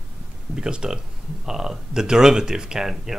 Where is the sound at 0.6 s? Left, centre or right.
Centre.